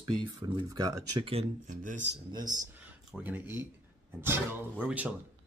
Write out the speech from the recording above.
Beef, and we've got a chicken and this and this. We're gonna eat and chill. Where are we chilling?